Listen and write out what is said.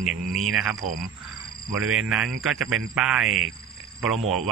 อย่างนี้นะครับผม บริเวณนั้นก็จะเป็นป้ายโปรโมท